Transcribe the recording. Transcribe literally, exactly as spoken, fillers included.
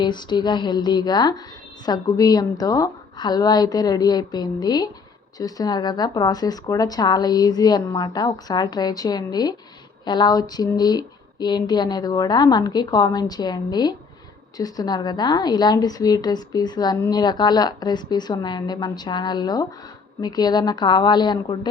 టేస్టీగా హెల్తీగా సగ్గుబియ్యంతో హల్వా అయితే రెడీ అయిపోయింది. చూస్తున్నారు కదా, ప్రాసెస్ కూడా చాలా ఈజీ అనమాట. ఒకసారి ట్రై చేయండి, ఎలా వచ్చింది ఏంటి అనేది కూడా మనకి కామెంట్ చేయండి. చూస్తున్నారు కదా, ఇలాంటి స్వీట్ రెసిపీస్ అన్ని రకాల రెసిపీస్ ఉన్నాయండి మన ఛానల్లో. మీకు ఏదన్నా కావాలి అనుకుంటే.